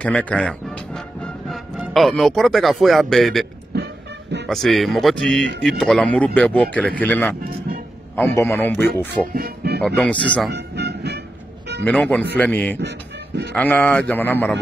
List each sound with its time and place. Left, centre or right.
0.0 s speech: centre
3.7 s music: right
4.5 s speech: centre
9.3 s speech: right
9.8 s speech: centre
10.5 s music: right
11.8 s speech: centre
12.8 s a sound: right
13.6 s speech: centre